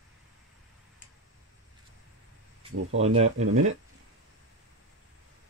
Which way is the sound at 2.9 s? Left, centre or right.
Centre.